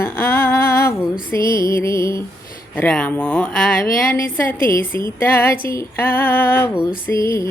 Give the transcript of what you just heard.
આવશે રે. રામો આવ્યા ને સાથે સીતાજી આવશે.